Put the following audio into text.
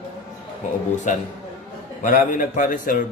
Maubusan. Marami nagpa-reserve.